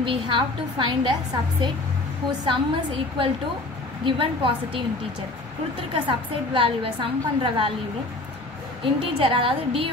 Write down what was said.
We have to find a subset whose sum is equal to given positive integer. கொடுத்துருக்க subset வேல்யூவை some பண்ணுற வேல்யூவும் integer, அதாவது D.